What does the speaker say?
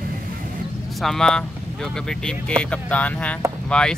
सामा जो कि भी टीम के कप्तान हैं, वाइस।